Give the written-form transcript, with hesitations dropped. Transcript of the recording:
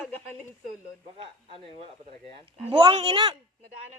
Ganin sulod. Baka ano yun, wala pa talaga yan? Buang ina. Nadaanan.